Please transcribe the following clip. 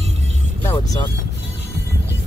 That would suck.